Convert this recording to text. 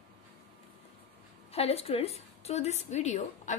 Hello students, through this video I